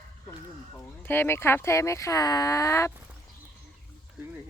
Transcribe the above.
ต้องยุ่มเขาไง เท่ไหมครับ เท่ไหมครับ ถึงได้